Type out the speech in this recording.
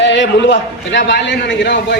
ಏ, ಮುಂದ್ ಬಾ. ಬಾಲೆ ನನಗಿರೋ ಒಬ್ಬ.